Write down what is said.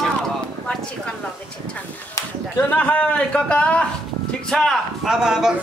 बड़ चिकन लगै छै ठंडा ठंडा। केना है काका, ठीक छा? आब आब।